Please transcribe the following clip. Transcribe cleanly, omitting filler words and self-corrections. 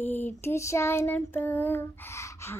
To shine and pearl.